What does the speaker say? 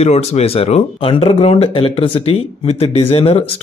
Roads వేశారు. Underground electricity with designer.